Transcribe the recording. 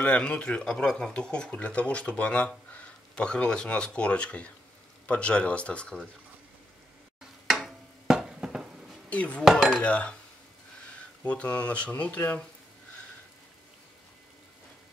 Отправляем нутрию обратно в духовку для того, чтобы она покрылась у нас корочкой. Поджарилась, так сказать. И вуаля! Вот она, наша нутрия.